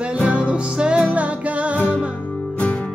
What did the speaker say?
Helados en la cama.